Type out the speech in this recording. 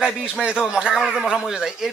বিষ মেরে দেবো, মশা কামড়াতে মশা মরে যায়। এই।